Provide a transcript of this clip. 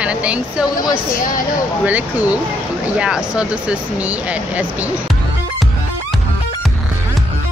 Kind of thing. So it was really cool. Yeah, so this is me at SB.